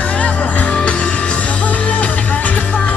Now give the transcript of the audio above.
Forever.